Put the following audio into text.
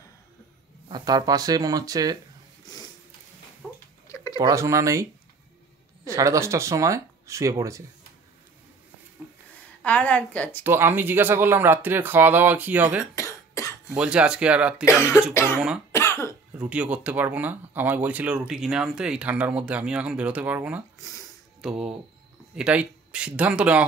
আর তার পাশে মনে হচ্ছে পড়াশোনা নেই, 10:30টার সময় শুয়ে পড়েছে। আর আর কাজ। তো আমি জিজ্ঞাসা করলাম রাত্রিরের খাওয়া দাওয়া কী হবে, বলছে আজকে আর রাত্রিরে আমি কিছু করবো না, রুটিও করতে পারবো না। আমায় বলছিল রুটি কিনে আনতে, এই ঠান্ডার মধ্যে আমিও এখন বেরোতে পারবো না। তো এটাই সিদ্ধান্ত নেওয়া।